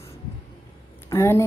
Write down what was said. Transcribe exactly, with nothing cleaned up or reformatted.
आणि.